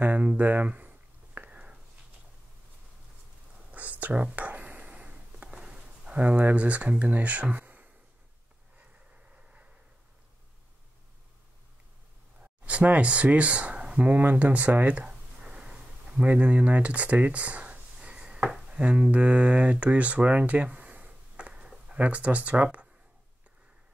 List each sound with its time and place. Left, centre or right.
0.0 s a sound: right
3.7 s whispering: right
9.3 s vehicle: right
12.6 s speech: right
14.0 s a sound: right
16.3 s speech: right